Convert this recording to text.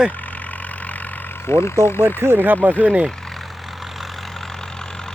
ฝนตกเบิดคืนครับเมื่อคืนนี้